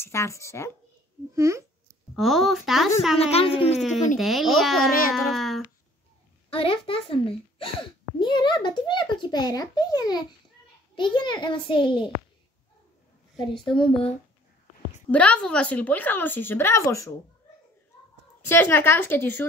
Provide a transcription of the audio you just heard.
Θα έρθεις, ε? Ω, φτάσαμε. Να κάνω δοκιμαστική φωνή. Τέλεια. Ωχ, ωραία τώρα. Ωραία, φτάσαμε. Μία ράμπα, τι βλέπω εκεί πέρα? Πήγαινε, πήγαινε, Βασίλη. Ευχαριστώ, μαμά. Μπράβο, Βασίλη, πολύ καλός είσαι. Μπράβο σου. Ξέρεις να κάνεις και τη σου.